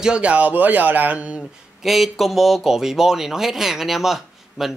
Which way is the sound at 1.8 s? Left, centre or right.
Centre.